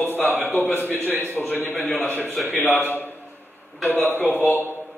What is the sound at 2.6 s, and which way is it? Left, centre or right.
Speech, left.